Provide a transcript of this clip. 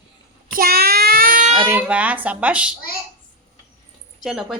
ચાર. અરે વાહ, શાબાશ. ચલો.